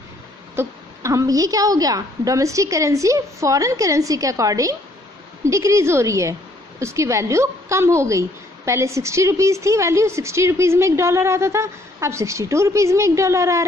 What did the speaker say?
तो हम ये क्या हो गया, domestic currency foreign currency के अकॉर्डिंग डिक्रीज हो रही है, उसकी वैल्यू कम हो गई। पहले 60 रुपीज़ थी वैल्यू, 60 रुपीज़ में एक डॉलर आता था, अब 62 रुपीज़ में एक डॉलर आ रहा।